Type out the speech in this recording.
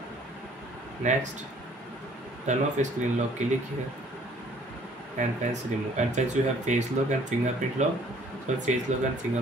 Next, turn off screen lock, click here and friends remove. And friends, you have face lock and fingerprint lock. So face lock and